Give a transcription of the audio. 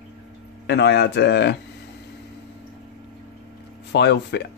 And I had file.